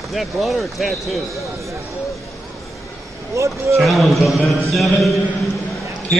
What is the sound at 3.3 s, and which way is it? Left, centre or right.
Speech, right.